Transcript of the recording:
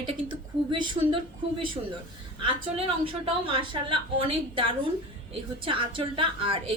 এটা কিন্তু খুবই সুন্দর, খুবই সুন্দর। আঁচলের অংশটাও মাশাআল্লাহ অনেক দারুণ। এই হচ্ছে আঁচলটা, আর এই